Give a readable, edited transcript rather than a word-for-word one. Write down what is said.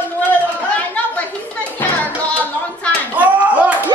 I know, but he's been here a long, long time. Oh!